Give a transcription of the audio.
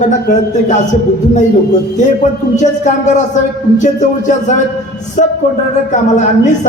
लोकांना कळत नाही का? असे बुद्धू नाही लोक. ते पण तुमचेच कामगार असावेत, तुमचेच जवळचे असावेत, सब कॉन्ट्रॅक्टर कामाला. आणि मी.